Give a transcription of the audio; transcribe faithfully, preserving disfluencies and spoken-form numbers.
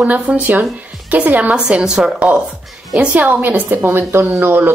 Una función que se llama Sensor Off. En Xiaomi en este momento no lo